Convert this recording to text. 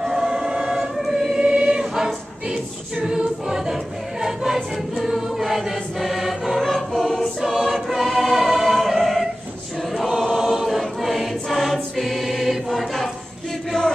Every heart beats true for the red, white, and blue, where there's never a post or break. Should old acquaintance be forgot, keep your